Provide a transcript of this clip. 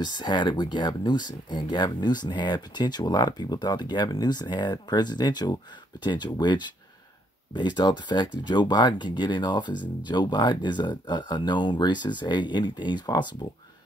Just had it with Gavin Newsom, and Gavin Newsom had potential. A lot of people thought that Gavin Newsom had presidential potential, which, based off the fact that Joe Biden can get in office and Joe Biden is a known racist, hey, anything's possible.